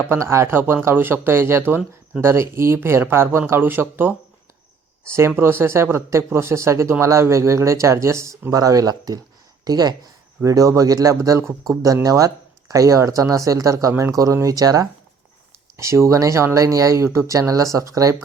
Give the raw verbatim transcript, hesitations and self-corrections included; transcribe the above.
आपण आठ पण काढू शकतो याच्यातून, नंतर ई फेरफार पण काढू शकतो. सेम प्रोसेस आहे, प्रत्येक प्रोसेससाठी तुम्हाला वेगवेगळे चार्जेस भरावे लागतील. ठीक आहे. व्हिडिओ बघितल्याबद्दल खूप खूप धन्यवाद. काही अडचण असेल तर कमेंट करून विचारा. शिवगणेश ऑनलाईन या यूट्यूब चॅनलला सबस्क्राईब.